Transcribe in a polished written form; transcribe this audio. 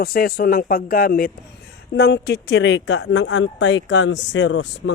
Proseso ng paggamit ng chichirika ng anti-cancerous.